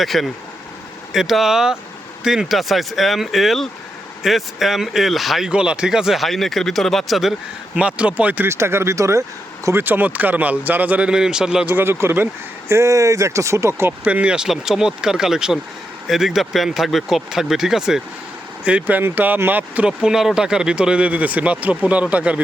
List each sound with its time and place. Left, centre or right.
0.0 s speech: centre
5.5 s speech: centre
7.8 s speech: centre
8.4 s speech: right
9.7 s speech: right; by 11.6 s centre
11.7 s speech: right
14.1 s speech: centre
18.6 s speech: centre
20.0 s speech: centre